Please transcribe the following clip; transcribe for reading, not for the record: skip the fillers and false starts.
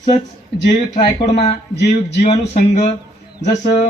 तसंच जैविक ट्रायकोडमा, जैविक जीवाणू संघ, जसं.